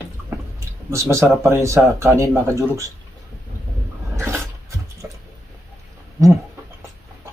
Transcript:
Mas masarap pa rin sa kanin, mga kajulogs.